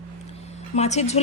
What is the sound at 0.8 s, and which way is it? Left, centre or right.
Speech, centre.